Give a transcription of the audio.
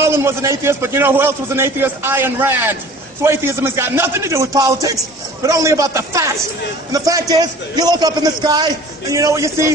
Stalin was an atheist, but you know who else was an atheist? Ayn Rand. So atheism has got nothing to do with politics, but only about the facts. And the fact is, you look up in the sky, and you know what you see?